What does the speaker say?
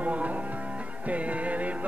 Want anybody.